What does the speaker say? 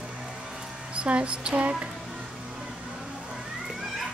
Size check.